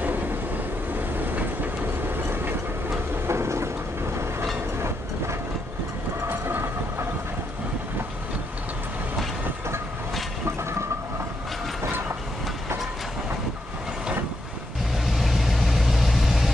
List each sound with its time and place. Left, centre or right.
0.0 s vehicle: right
0.9 s train: right
4.7 s train: right
6.2 s train: right
15.1 s vehicle: centre